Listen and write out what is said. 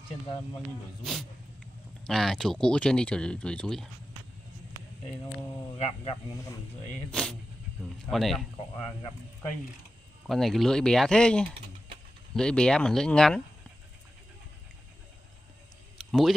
Trên ra mang đi đuổi rúi. À, chủ cũ trên đi đuổi rúi. Đây nó gặm gặm nó còn dưới hết rồi. Ừ, con này gặm cỏ, gặm cây. Con này cái lưỡi bé thế nhỉ. Lưỡi bé mà lưỡi ngắn. Mũi.